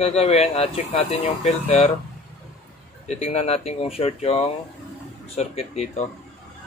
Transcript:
Gagawin, check natin yung filter. Titingnan natin kung short yung circuit dito.